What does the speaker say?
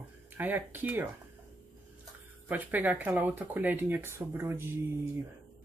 Aí aqui, ó, pode pegar aquela outra colherinha que sobrou de...